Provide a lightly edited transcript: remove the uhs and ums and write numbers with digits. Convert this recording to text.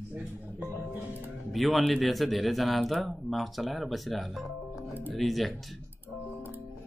View only दिएछ धेरैजनाले त mouse चलाएर बसिरह होला। रिजेक्ट।